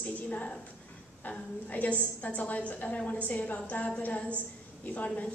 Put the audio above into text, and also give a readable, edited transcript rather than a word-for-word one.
Speaking up. I guess that's all that I want to say about that, but as Yvonne mentioned,